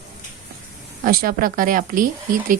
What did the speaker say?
अशा प्रकारे आपली ही.